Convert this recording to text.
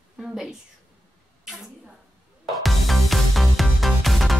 Um beijo.